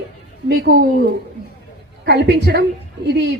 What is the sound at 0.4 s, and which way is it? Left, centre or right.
Speech, right.